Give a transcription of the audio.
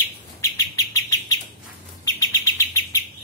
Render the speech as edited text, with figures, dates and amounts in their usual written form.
(no speech)